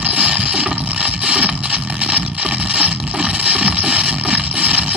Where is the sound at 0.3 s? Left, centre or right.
Right.